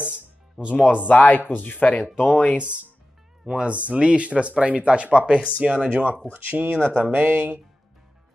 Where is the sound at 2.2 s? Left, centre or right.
Left.